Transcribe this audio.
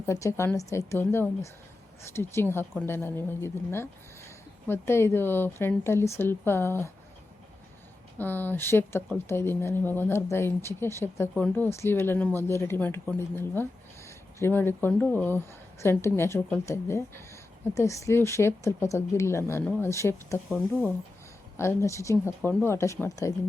ಕಚ್ಚೆ ಕಾಣಿಸ್ತಾ ಇತ್ತು ಅಂದರೆ ಒಂದು ಸ್ಟಿಚಿಂಗ್ ಹಾಕ್ಕೊಂಡೆ ನಾನು ಇವಾಗ ಇದನ್ನು. ಮತ್ತು ಇದು ಫ್ರಂಟಲ್ಲಿ ಸ್ವಲ್ಪ ಶೇಪ್ ತಗೊಳ್ತಾ ಇದ್ದೀನಿ ನಾನು ಇವಾಗ. ಒಂದು ಅರ್ಧ ಇಂಚಿಗೆ ಶೇಪ್ ತಗೊಂಡು ಸ್ಲೀವೆಲ್ಲನೂ ಮೊದಲೇ ರೆಡಿ ಮಾಡಿಕೊಂಡಿದ್ನಲ್ವ, ರೆಡಿ ಮಾಡಿಕೊಂಡು ಸೆಂಟ್ರಿಗೆ ನ್ಯಾಚ್ ಹೊಡ್ಕೊಳ್ತಾ ಇದ್ದೆ. ಮತ್ತು ಸ್ಲೀವ್ ಶೇಪ್ ಸ್ವಲ್ಪ ತೆಗ್ದಿರಲಿಲ್ಲ ನಾನು, ಅದು ಶೇಪ್ ತಗೊಂಡು ಅದನ್ನು ಸ್ಟಿಚಿಂಗ್ ಹಾಕ್ಕೊಂಡು ಅಟ್ಯಾಚ್ ಮಾಡ್ತಾಯಿದ್ದೀನಿ.